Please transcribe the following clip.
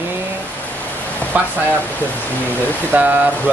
Ini pas saya kerja di sini, jadi sekitar 2